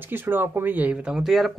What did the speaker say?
आज की इस वीडियो में आपको मैं यही बताऊंगा। तो यार आपको।